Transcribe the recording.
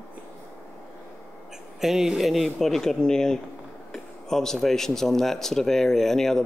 Anybody got any observations on that sort of area? Any other